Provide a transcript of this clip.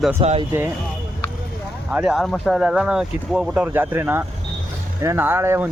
ದಸ ಐತೆ. ಅದೇ ಆಲ್ಮೋಸ್ಟ್ ಅಲ್ಲೆಲ್ಲನೂ ಕಿತ್ಕೊ ಹೋಗ್ಬಿಟ್ಟವ್ರು ಜಾತ್ರೆನ. ಇನ್ನು ನಾಳೆ ಒಂದು.